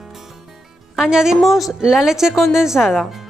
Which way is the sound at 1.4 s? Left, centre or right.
Centre.